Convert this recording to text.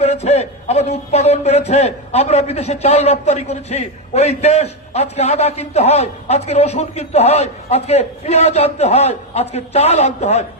বেড়েছে, আমাদের উৎপাদন বেড়েছে, আমরা বিদেশে চাল রপ্তানি করেছি। ওই দেশ আজকে আদা কিনতে হয়, আজকে রসুন কিনতে হয়, আজকে পেঁয়াজ আনতে হয়, আজকে চাল আনতে হয়।